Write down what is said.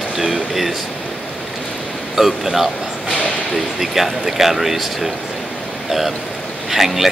To do is open up the galleries to hang.